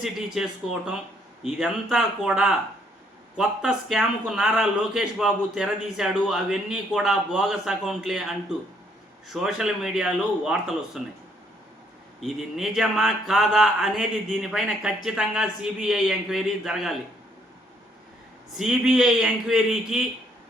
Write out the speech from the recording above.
చేసుకోవటం, ఇదంతా కూడా కొత్త స్కామ్కు నారా లోకేష్ బాబు తెరదీశాడు. అవన్నీ కూడా బోగస్ అకౌంట్లే అంటూ సోషల్ మీడియాలో వార్తలు వస్తున్నాయి. ఇది నిజమా కాదా అనేది దీనిపైన ఖచ్చితంగా సిబిఐ ఎంక్వైరీ జరగాలి. సిబిఐ ఎంక్వైరీకి.